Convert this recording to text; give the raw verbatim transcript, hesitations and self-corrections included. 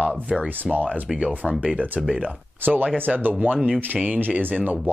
Uh, very small as we go from beta to beta. So like I said, the one new change is in the